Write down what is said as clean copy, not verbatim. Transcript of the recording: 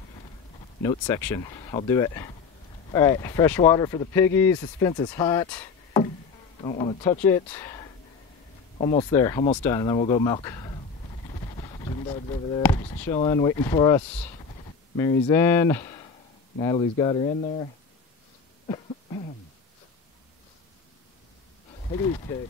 Note section, I'll do it. All right, fresh water for the piggies. This fence is hot. Don't want to touch it. Almost there, almost done, and then we'll go milk. Junebug's over there, just chilling, waiting for us. Mary's in. Natalie's got her in there. Look at these pigs.